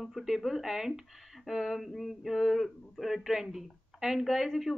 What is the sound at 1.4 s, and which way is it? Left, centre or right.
Speech, centre.